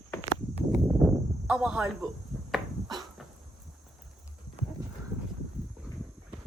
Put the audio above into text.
Ama hal bu.